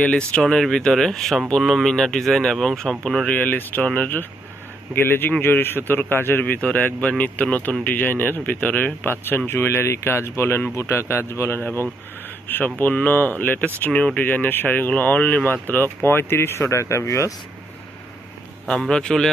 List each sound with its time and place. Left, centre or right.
0.3 s speech: centre
3.3 s speech: left
18.7 s speech: centre